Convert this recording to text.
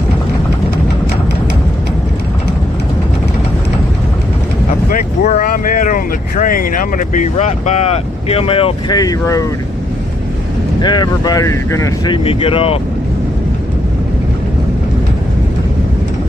I think where I'm at on the train, I'm going to be right by MLK Road. Everybody's going to see me get off.